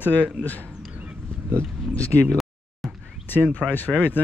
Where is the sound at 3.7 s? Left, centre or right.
Left.